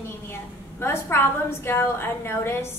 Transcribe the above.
Anemia. Most problems go unnoticed.